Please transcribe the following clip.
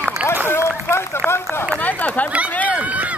Weiter, Jungs, weiter, weiter! Weiter, kein Problem!